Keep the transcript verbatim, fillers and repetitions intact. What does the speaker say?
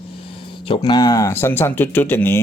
โช้คหน้าสั้นๆ จุดๆ อย่างนี้